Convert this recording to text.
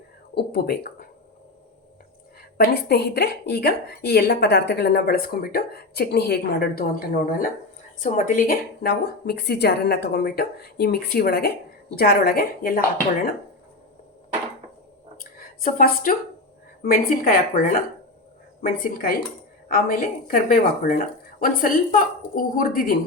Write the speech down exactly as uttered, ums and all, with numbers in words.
ಉಪ್ಪು ಬೇಕು. ಬನ್ನಿ ಸ್ನೇಹಿತರೆ, ಈಗ ಈ ಎಲ್ಲ ಪದಾರ್ಥಗಳನ್ನು ಬಳಸ್ಕೊಂಡ್ಬಿಟ್ಟು ಚಟ್ನಿ ಹೇಗೆ ಮಾಡೋದು ಅಂತ ನೋಡೋಣ. ಸೊ ಮೊದಲಿಗೆ ನಾವು ಮಿಕ್ಸಿ ಜಾರನ್ನು ತೊಗೊಂಡ್ಬಿಟ್ಟು ಈ ಮಿಕ್ಸಿ ಒಳಗೆ ಜಾರೊಳಗೆ ಎಲ್ಲ ಹಾಕ್ಕೊಳ್ಳೋಣ. ಸೊ ಫಸ್ಟು ಮೆಣಸಿನ್ಕಾಯಿ ಹಾಕ್ಕೊಳ್ಳೋಣ. ಮೆಣಸಿನ್ಕಾಯಿ, ಆಮೇಲೆ ಕರಿಬೇವು ಹಾಕ್ಕೊಳ್ಳೋಣ. ಒಂದು ಸ್ವಲ್ಪ ಹುರಿದಿದ್ದೀನಿ.